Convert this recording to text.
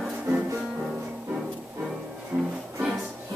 S.